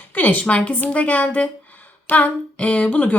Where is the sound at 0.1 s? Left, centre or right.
Left.